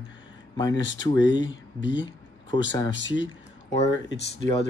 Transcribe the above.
minus 2ab cosine of C, or it's the other.